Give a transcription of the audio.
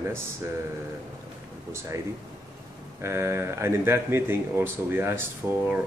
Highness Al-Busaidi. And in that meeting also we asked for